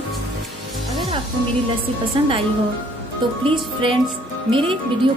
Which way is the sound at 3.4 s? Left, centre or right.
Centre.